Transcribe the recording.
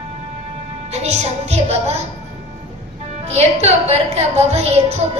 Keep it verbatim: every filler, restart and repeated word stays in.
आणि सांगते, बाबा, येतो बर का बाबा, येतो.